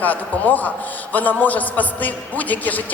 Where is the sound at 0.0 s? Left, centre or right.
Left.